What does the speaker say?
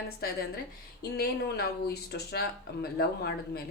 ಅನ್ನಿಸ್ತಾ ಇದೆ ಅಂದರೆ, ಇನ್ನೇನು ನಾವು ಇಷ್ಟು ವರ್ಷ ಲವ್ ಮಾಡಿದ್ಮೇಲೆ.